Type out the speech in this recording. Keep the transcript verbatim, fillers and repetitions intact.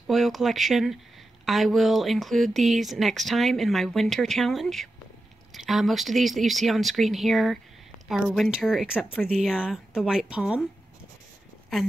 Oil collection. I will include these next time in my winter challenge. Uh, most of these that you see on screen here are winter, except for the, uh, the white palm. And